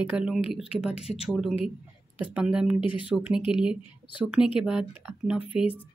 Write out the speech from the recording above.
कर लूँगी। उसके बाद इसे छोड़ दूँगी 10-15 मिनट इसे सूखने के लिए। सूखने के बाद अपना फेस।